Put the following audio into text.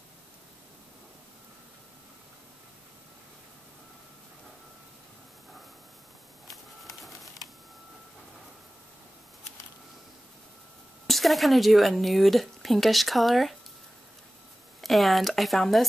I'm just going to kind of do a nude pinkish color, and I found this.